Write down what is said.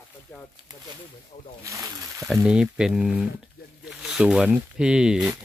อันนี้เป็น สวนที่